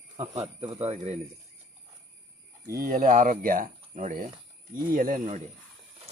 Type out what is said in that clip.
ಅದ್ಭುತವಾದ ಗ್ರೀನ್ ಇದೆ. ಈ ಎಲೆ ಆರೋಗ್ಯ ನೋಡಿ, ಈ ಎಲೆ ನೋಡಿ.